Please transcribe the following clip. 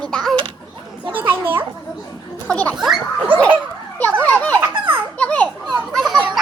여기 다 있네요. 거기 다 있어? 야, 뭐야, 왜? 잠깐만. 야, 왜? 아, 잠깐만.